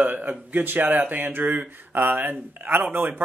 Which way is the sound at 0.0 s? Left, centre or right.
Right.